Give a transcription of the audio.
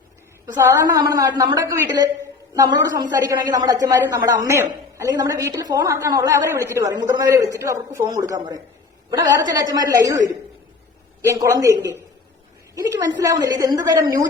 ഇപ്പൊ സാധാരണ നമ്മുടെ നാട്ടിൽ, നമ്മുടെയൊക്കെ വീട്ടില് നമ്മളോട് സംസാരിക്കണമെങ്കിൽ നമ്മുടെ അച്ഛന്മാരും നമ്മുടെ അമ്മയോ അല്ലെങ്കിൽ നമ്മുടെ വീട്ടിൽ ഫോൺ ആർക്കാണോ ഉള്ളത് അവരെ വിളിച്ചിട്ട് പറയും, മുതിർന്നവരെ വിളിച്ചിട്ട് അവർക്ക് ഫോൺ കൊടുക്കാൻ പറയും. ഇവിടെ വേറെ ചില അച്ഛന്മാർ ലൈവ് വരും, എൻ കുളന്ത എങ്കെ. എനിക്ക് മനസ്സിലാവുന്നില്ല ഇത് എന്ത് തരം ന്യൂ.